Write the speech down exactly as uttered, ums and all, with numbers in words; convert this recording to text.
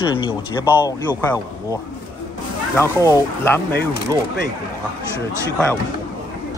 是纽结包六块五，然后蓝莓乳酪贝果是七块五。